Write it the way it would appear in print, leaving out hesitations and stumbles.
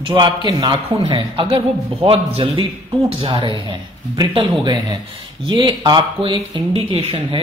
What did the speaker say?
जो आपके नाखून हैं अगर वो बहुत जल्दी टूट जा रहे हैं, ब्रिटल हो गए हैं, ये आपको एक इंडिकेशन है।